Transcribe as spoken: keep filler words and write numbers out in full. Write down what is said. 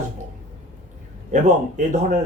আসবো এবং এই ধরনের।